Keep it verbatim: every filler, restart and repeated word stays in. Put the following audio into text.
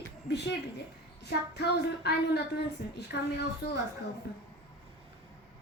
Bir şey bitte. Ich habe tausendeinhundert Münzen. Ich kann mir auch sowas kaufen.